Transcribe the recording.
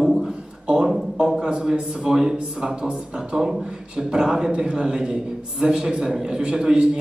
Bůh, on ukazuje svoji svatost na tom, že právě tyhle lidi ze všech zemí, ať už je to Jižní